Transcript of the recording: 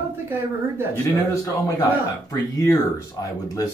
I don't think I ever heard that story. You didn't hear this story? Oh my God. No. For years I would listen.